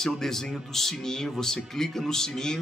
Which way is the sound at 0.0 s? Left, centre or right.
Centre.